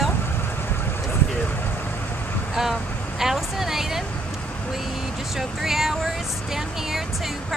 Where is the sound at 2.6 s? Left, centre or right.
Centre.